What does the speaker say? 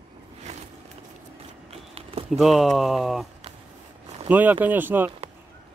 Да. Ну, я, конечно,